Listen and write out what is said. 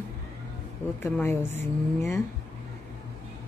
Outra maiorzinha.